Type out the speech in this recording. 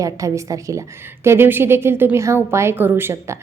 28 तारखेला, त्या दिवशी देखील तुम्ही हा उपाय करू शकता.